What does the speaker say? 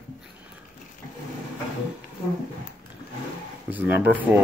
This is number 4.